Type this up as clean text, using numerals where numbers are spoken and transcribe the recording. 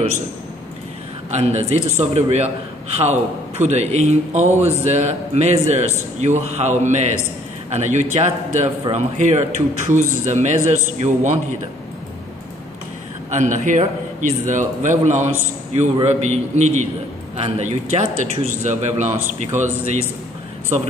And this software how put in all the measures you have made, and you just from here to choose the measures you wanted. And here is the wavelength you will be needed, and you just choose the wavelength because this software.